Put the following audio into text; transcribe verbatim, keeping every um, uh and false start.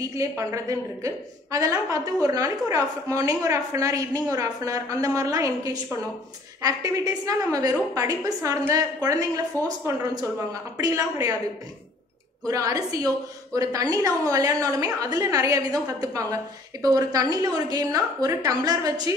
வீட்டிலே பண்ணுறதுன்னு இருக்கு. அதெல்லாம் பார்த்து ஒரு நாளைக்கு ஒரு ஹாஃப் மார்னிங் ஒரு half an hour, evening ஒரு half an hour அந்த மாதிரிலாம் என்கேஜ் பண்ணுவோம். ஆக்டிவிட்டீஸ்னால் நம்ம வெறும் படிப்பு சார்ந்த குழந்தைங்கள ஃபோர்ஸ் பண்ணுறோன்னு சொல்லுவாங்க, அப்படிலாம் கிடையாது. ஒரு அரிசியோ ஒரு தண்ணியில் அவங்க விளையாடினாலுமே அதில் நிறைய விதம் கற்றுப்பாங்க. இப்போ ஒரு தண்ணியில் ஒரு கேம்னா ஒரு டம்ளர் வச்சு.